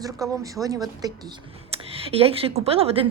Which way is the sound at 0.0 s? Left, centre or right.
Centre.